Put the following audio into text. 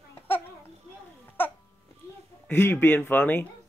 Are you being funny?